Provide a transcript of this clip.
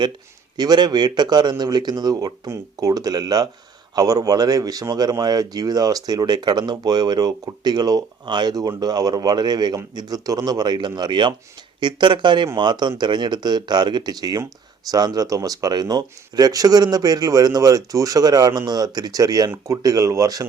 ഇവരെ വേട്ടക്കാർ എന്ന് വിളിക്കുന്നത് ഒട്ടും കൂടുതലല്ല. അവർ വളരെ വിഷമകരമായ ജീവിതാവസ്ഥയിലൂടെ കടന്നുപോയവരോ കുട്ടികളോ ആയതുകൊണ്ട് അവർ വളരെ വേഗം ഇത് തുറന്നു പറയില്ലെന്നറിയാം. ഇത്തരക്കാരെ മാത്രം തിരഞ്ഞെടുത്ത് ടാർഗറ്റ് ചെയ്യും, സാന്ദ്ര തോമസ് പറയുന്നു. രക്ഷകരെന്ന പേരിൽ വരുന്നവർ ചൂഷകരാണെന്ന് തിരിച്ചറിയാൻ കുട്ടികൾ വർഷങ്ങൾ.